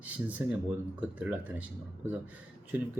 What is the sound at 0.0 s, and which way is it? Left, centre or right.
Speech, centre.